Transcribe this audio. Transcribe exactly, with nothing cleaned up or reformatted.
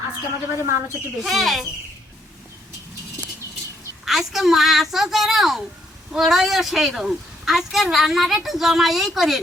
আজকে আমাদের বাড়ি মানুষ একটু বেশি হ্যাঁ। আছে। আজকে মাছও যেরকম বড়ইও সেইরকম। আজকে রান্নাটা একটু জমাইই করে।